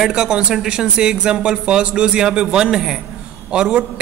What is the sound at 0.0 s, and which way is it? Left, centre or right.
A woman's voice, centre.